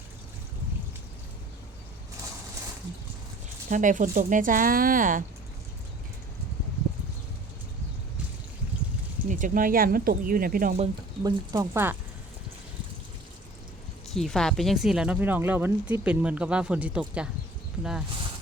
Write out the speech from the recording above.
ทางใดฝนตกแน่จ้า นี่จักหน่อยย่านมันตกอยู่เนี่ยพี่น้องเบิ่งเบิ่งท้องฟ้า ขี่ฟ้าเป็นจั่งซี้แหล้วเนาะพี่น้องแล้วมันสิเป็นเหมือนกับว่าฝนสิตกจ้ะพุ่นน่ะ